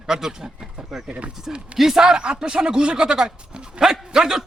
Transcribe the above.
গাড়ি তোল। স্যার, কয়েক টাকা দিচ্ছি স্যার। কি স্যার, আপনার সামনে ঘুষের কথা কয়? এই গাড়ি তোল।